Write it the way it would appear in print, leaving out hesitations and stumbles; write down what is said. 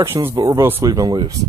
But we're both sweeping leaves.